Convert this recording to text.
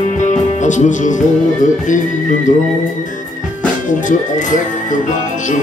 Als we ze volgen in een droom, om te ontdekken waar ze.